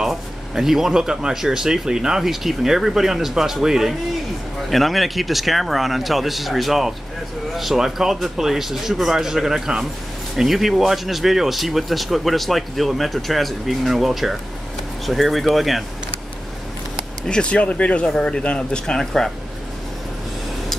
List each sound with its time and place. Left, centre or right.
0.0 s speech: centre
17.3 s speech: left